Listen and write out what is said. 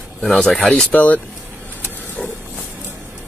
And I was like, how do you spell it?